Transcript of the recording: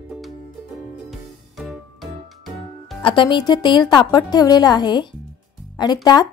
आता मी इथे तेल तापत ठेवलेलं आहे आणि त्यात